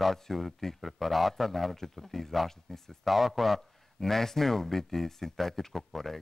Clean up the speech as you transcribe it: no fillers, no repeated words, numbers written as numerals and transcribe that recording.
Tih preparata, naročito tih zaštitnih sredstava koja ne smeju biti sintetičkog porekla.